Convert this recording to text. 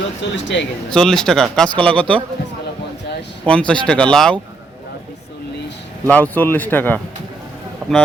40 টাকা কেজি। 40 টাকা। কাঁচকলা কত? কাঁচকলা 50। 50 টাকা। লাউ? 40। লাউ 40 টাকা। আপনার।